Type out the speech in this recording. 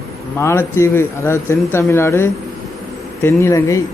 மாலத்தீவு, அதாவது தென் தமிழ்நாடு, தென்னிலங்கை.